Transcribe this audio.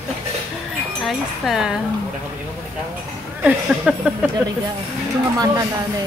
Ayos ah. Gariga. Mga mana na.